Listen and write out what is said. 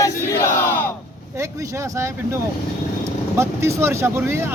एक विषय असा आहे पिंटू भाऊ, 32 वर्षापूर्वी.